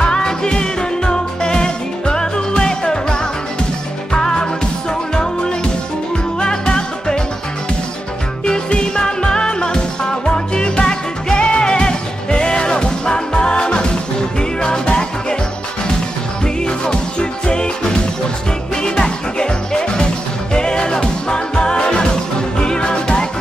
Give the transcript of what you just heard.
I didn't know any other way around. I was so lonely, ooh, I felt the pain. You see my mama, I want you back again. Hello, my mama, ooh, here I'm back again. Please won't you take me back again? Hello, my mama, here I'm back.